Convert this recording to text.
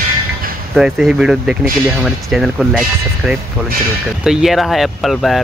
तो ऐसे ही वीडियो देखने के लिए हमारे चैनल को like, subscribe, follow जरूर करें। तो ये रहा एप्पल बार।